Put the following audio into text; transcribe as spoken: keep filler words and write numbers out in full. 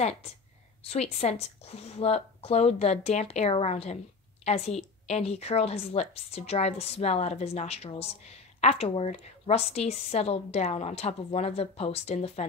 Scent, sweet scent clo- clothed the damp air around him, as he and he curled his lips to drive the smell out of his nostrils. Afterward, Rusty settled down on top of one of the posts in the fence.